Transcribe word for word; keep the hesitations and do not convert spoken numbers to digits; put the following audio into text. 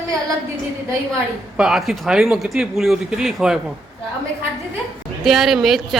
મેં અલગ દીધી હતી દહીંવાળી. પણ આખી થાળીમાં કેટલી પૂરીઓ હતી, કેટલી ખવાય પણ? અમે ખાધી હતી ત્યારે મેચ.